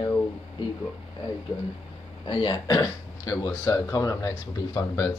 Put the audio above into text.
Eagle, Aegon, and yeah, it was. So coming up next will be Thunderbirds.